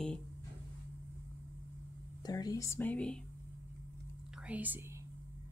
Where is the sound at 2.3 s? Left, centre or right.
Centre.